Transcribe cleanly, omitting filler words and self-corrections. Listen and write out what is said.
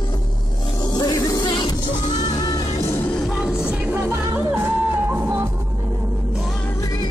Baby, think twice for the sake of our love, for the memory.